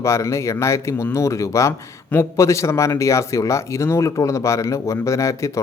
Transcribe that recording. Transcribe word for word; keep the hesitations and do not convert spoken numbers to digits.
ബാരലിന് എണ്ണായിരത്തി മുന്നൂറ് രൂപ. മുപ്പത് ശതമാനം D R C ഉള്ള ഇരുന്നൂറ് ലിറ്റർ കൊള്ളുന്ന ബാരലിന് ഒൻപതിനായിരത്തി.